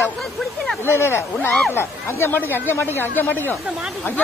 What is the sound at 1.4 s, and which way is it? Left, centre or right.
Speech, centre.